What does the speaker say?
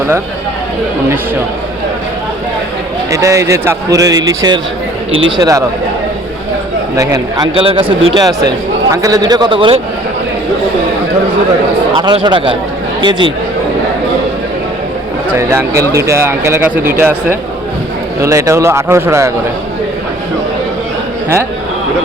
1900। এটা এই যে চাঁদপুরের ইলিশের আড়ত। দেখেন আঙ্কেলের কাছে দুইটা আছে। আঙ্কেলের দুইটা কত করে? 1800 টাকা কেজি। আচ্ছা, এই যে আঙ্কেল দুইটা, আঙ্কেলের কাছে দুইটা আছে। তাহলে এটা হলো 1800 টাকা করে। হ্যাঁ।